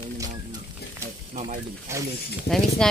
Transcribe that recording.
Ma'am Eileen. Eileen. Namiss.